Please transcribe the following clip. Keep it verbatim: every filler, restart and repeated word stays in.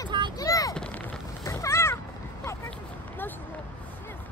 Get it.